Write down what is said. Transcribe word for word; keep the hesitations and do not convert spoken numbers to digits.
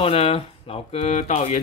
后呢，老哥到原。